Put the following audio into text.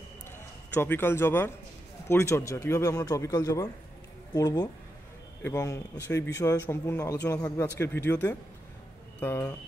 Tropical জবার পরিচর্যা, কীভাবে আমরা ট্রপিক্যাল জবা করব এবং সেই বিষয়ে সম্পূর্ণ আলোচনা থাকবে আজকের ভিডিওতে। তা।